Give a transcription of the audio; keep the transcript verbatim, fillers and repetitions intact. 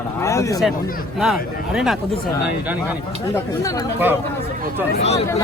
నా అరే నా కొద్ది.